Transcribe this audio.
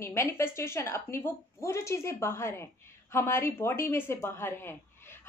Manifestation, अपनी वो जो चीजें बाहर हैं, हमारी बॉडी में से बाहर हैं।